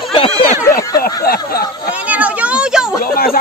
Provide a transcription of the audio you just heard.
Ini lo ujung-ujung. Yo, masa.